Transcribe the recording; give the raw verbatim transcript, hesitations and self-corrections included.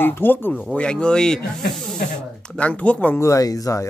Thuốc rồi anh ơi. Đang thuốc vào người giời.